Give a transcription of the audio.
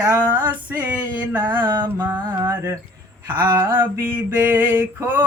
আসেন আমার হাবিবে।